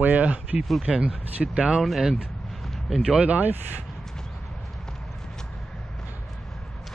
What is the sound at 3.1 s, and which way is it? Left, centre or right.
Speech, right.